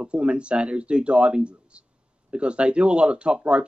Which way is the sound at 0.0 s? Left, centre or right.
Right.